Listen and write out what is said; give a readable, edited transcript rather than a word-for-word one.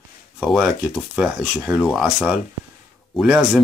فواكه، تفاح، إشي حلو، عسل. ولازم.